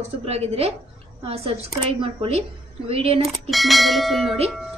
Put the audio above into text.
ಹೊಸಬ್ರಾಗಿದ್ದರೆ subscribe ಮಾಡ್ಕೊಳ್ಳಿ. ವಿಡಿಯೋನ skip ಮಾಡ್ದಲ್ಲೇ full ನೋಡಿ.